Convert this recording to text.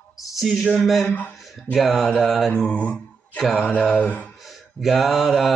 Si je m'aime, garde à nous, garde à eux, garde à.